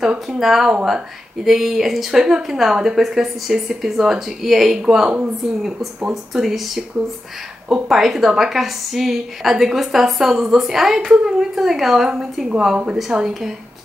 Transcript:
Okinawa. E daí a gente foi pra Okinawa depois que eu assisti esse episódio e é igualzinho os pontos turísticos, o parque do abacaxi, a degustação dos doces. Ai, é tudo muito legal, é muito igual. Vou deixar o link aqui.